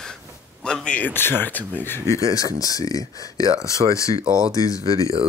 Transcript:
Let me check to make sure you guys can see. Yeah, so I see all these videos.